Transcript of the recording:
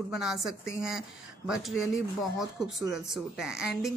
बना सकते हैं, बट रियली बहुत खूबसूरत सूट है। एंडिंग।